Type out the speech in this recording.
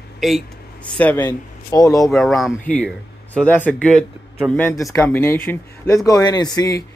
8, 7 all over around here. So that's a good, tremendous combination. Let's go ahead and see.